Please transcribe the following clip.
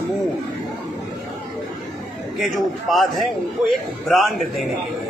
समूह के जो उत्पाद हैं उनको एक ब्रांड देने के लिए।